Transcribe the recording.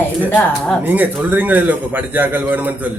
நீங்க சொல்றீங்க இல்ல, இப்ப படிச்சாக்கள் வேணும்னு சொல்லி.